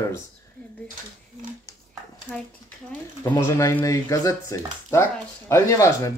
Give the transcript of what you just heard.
To może na innej gazetce jest, tak? Właśnie. Ale nieważne.